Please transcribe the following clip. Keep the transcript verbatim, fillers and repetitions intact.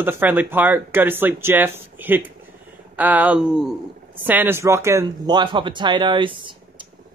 The Friendly Pirate, Go to Sleep Jeff, Hick, uh, Santa's Rockin', Life Hot Potatoes.